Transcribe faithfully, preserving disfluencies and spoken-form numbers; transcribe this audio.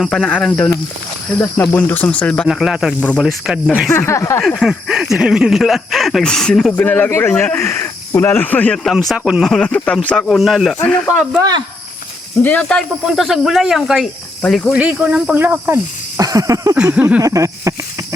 Ang panaaran daw ng nabundok sa Masalba naklatag burbaliskad na kasi. Sabi nila, nagsisinugan na lang ko kanya. Kung alam mo yan, tamsakon, mauna ka tamsakon na la. Ano ka ba? Hindi na tayo pupunta sa gulayan kay paliko-liko ng paglakad.